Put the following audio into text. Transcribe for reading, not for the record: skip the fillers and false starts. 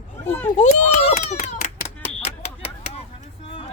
오!